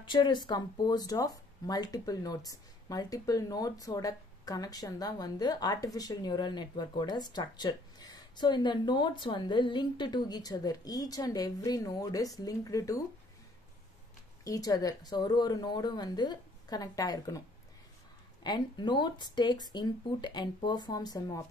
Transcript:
Structure is composed of multiple nodes. Multiple நோட்ஸோட connection தான் வந்து artificial neural நெட்ஒர்க்கோட structure. So இந்த notes வந்து linked to each other. Each and every node is linked to each other. So ஒரு ஒரு நோடும் வந்து connect ஆயிருக்கணும். And nodes takes input and perform some.